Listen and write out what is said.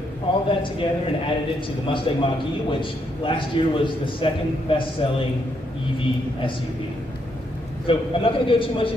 All that together and added it to the Mustang Mach-E, which last year was the second best-selling EV SUV. So I'm not going to go too much